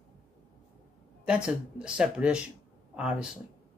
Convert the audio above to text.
That's a separate issue, obviously.